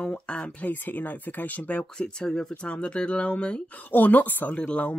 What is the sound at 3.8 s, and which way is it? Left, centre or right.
Speech, left.